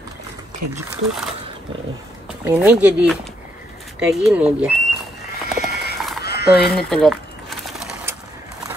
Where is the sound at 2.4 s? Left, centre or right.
Centre.